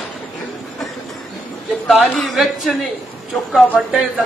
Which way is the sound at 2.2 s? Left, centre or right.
Centre.